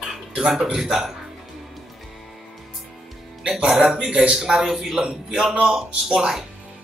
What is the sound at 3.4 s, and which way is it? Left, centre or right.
Speech, right.